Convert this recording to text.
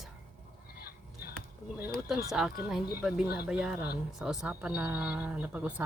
Pag may utang sa akin na hindi pa binabayaran sa usapan na napag-usapan.